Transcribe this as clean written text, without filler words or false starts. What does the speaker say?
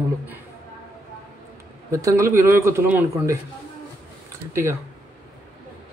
మొత్తం కలిపి 21 తులం అనుకోండి కరెక్ట్గా.